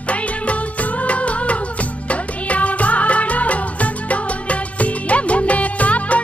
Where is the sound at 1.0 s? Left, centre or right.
Left.